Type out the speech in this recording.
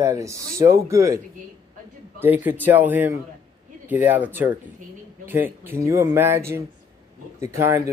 That is so good, they could tell him, get out of Turkey. Can you imagine the kind